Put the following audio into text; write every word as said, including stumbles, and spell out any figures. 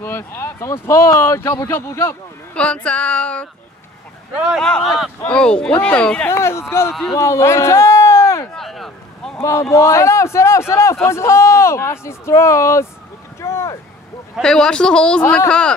Someone's pulled. Look up, look up, look up. Come on, Sal. Oh, what the? Let's go, let's go. Come on, Lewis. Turn. Come on, boys. Set up, set up, set up. Force it home. Watch these throws. Hey, watch the holes in the cup.